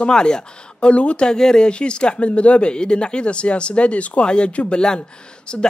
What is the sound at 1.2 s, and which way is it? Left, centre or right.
Speech, left.